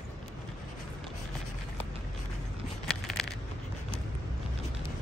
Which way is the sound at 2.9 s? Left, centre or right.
Centre.